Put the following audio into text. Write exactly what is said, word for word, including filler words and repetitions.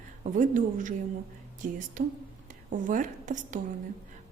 Видовжуємо тісто вверх та в сторони.